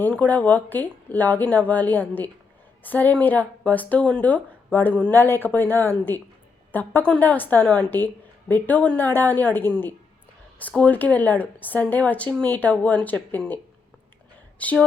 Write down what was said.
నేను కూడా వర్క్కి లాగిన్ అవ్వాలి అంది. సరే మీరా, వస్తూ ఉండు, వాడు ఉన్నా లేకపోయినా అంది. తప్పకుండా వస్తాను ఆంటీ. బిట్టు ఉన్నాడా అని అడిగింది. స్కూల్కి వెళ్ళాడు, సండే వచ్చి మీట్ అవ్వు అని చెప్పింది. ష్యూర్.